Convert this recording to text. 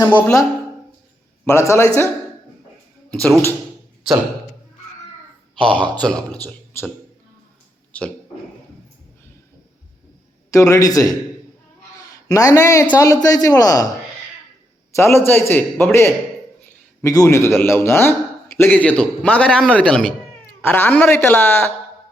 शंभू आपला बाळा चालायचं. चल उठ, चल. हा हा, चल आपलं, चल चल चल. तो रेडीच आहे. नाही नाही, चालत जायचंय बाळा, चालत जायचंय. बबडे, मी घेऊन येतो त्याला लावून. हा, लगेच येतो. माघारी आणणार आहे त्याला मी. अरे आणणार आहे त्याला.